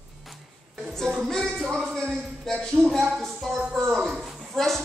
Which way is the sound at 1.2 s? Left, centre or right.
Centre.